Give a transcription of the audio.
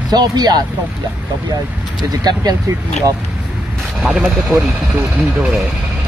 Sofia, Sofia, Sofia is the capital city of. মাঝে মাঝে করি কিছু ইনডোরে।